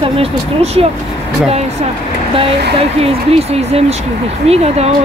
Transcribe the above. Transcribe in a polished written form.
Nešto srušio, da ih je izbrisao iz zemljišnih knjiga, da ovo.